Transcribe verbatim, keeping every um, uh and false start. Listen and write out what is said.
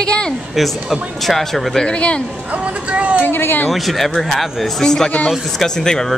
Again. There's a trash over there. Drink it again. I want to throw up. Drink it again. No one should ever have this. This is like the most disgusting thing I've ever.